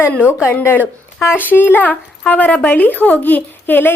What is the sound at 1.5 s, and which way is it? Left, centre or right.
Speech, left.